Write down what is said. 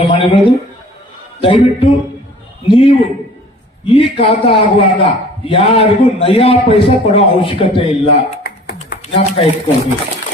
ಮಾಡಿರೋದು. ದಯವಿಟ್ಟು ನೀವು ಈ ಖಾತಾ ಆಗುವಾಗ ಯಾರಿಗೂ ನಯಾ ಪೈಸಾ ಕೊಡೋ ಅವಶ್ಯಕತೆ ಇಲ್ಲ, ಜ್ಞಾಪಕ ಇಟ್ಕೊಳ್ಳಿ.